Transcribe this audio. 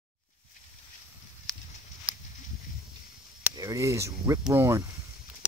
There it is, rip roaring.